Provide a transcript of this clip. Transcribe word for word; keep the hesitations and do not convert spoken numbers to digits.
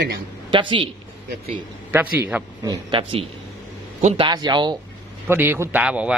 เป็นหยัง เป๊ปซี่ เป๊ปซี่ เป๊ปซี่ครับนี่เป๊ปซี่ คุณตาเสียวพอดีคุณตาบอกว่า